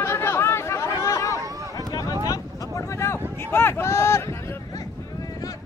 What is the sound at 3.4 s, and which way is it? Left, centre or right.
Speech, left.